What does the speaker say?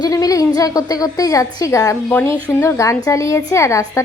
দুজনে মিলে এনজয় করতে করতেই যাচ্ছি। বনি সুন্দর গান চালিয়েছে আর রাস্তা।